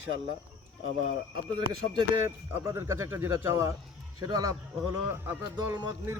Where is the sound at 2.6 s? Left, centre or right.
Right.